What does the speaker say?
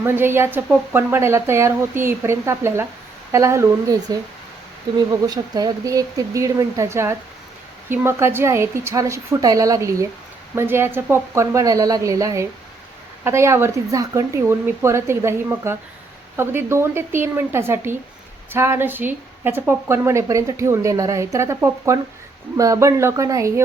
म्हणजे याचं पॉपकॉर्न बनायला तयार होत येईपर्यंत आपल्याला त्याला हलवून घ्यायचं आहे. तुम्ही बघू शकता, अगदी 1 ते 1.5 मिनटाच्या आत ही मका जी आहे ती छान अशी फुटायला लागली आहे, म्हणजे याचं पॉपकॉर्न बनायला लागलेलं आहे. आता यावरती झाकण ठेवून मी परत एकदा ही मका अगदी 2 ते 3 मिनटासाठी छान अशी याचं पॉपकॉर्न बनेपर्यंत ठेवून देणार आहे. तर आता पॉपकॉर्न बनलं का नाही हे.